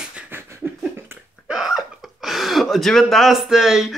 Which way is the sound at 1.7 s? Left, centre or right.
Centre.